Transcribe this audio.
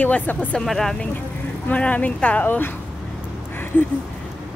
Iwas ako sa maraming, maraming tao.